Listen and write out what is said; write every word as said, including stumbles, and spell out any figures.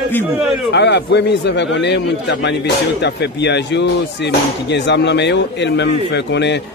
Pi wo. Ara, Premye minis fè konnen moun ki tap manifeste yo, ki tap fè piyaj yo, se moun ki gen zam lan men yo, el menm fè konnen.